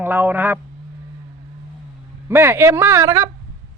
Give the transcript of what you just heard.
เรานะครับ แม่เอมม่านะครับ